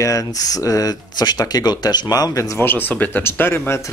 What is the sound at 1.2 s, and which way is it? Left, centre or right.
Speech, left.